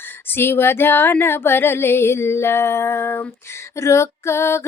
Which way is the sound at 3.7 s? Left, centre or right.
Left.